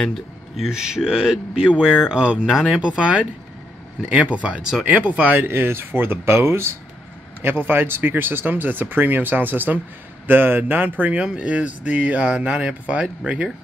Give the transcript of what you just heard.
And you should be aware of non-amplified and amplified. So amplified is for the Bose amplified speaker systems. That's a premium sound system. The non-premium is the non-amplified right here.